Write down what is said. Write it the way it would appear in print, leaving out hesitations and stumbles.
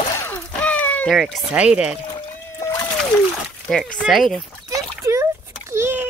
They're excited. They're excited. They're too scared.